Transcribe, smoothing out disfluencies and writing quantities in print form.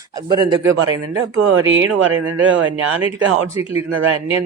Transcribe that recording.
അക്ബർ എന്തൊക്കെയോ പറയുന്നുണ്ട്. അപ്പോൾ രേണു പറയുന്നുണ്ട്, ഞാനൊരിക്കൽ ഹോട്ട് സീറ്റിലിരുന്നതാ, എന്നെ.